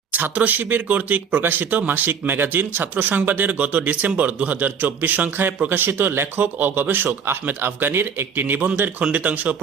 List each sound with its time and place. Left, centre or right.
0.1 s a man's voice: right